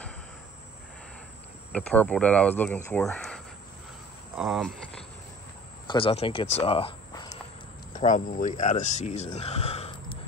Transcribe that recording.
The purple that I was looking for. Because I think it's probably out of season.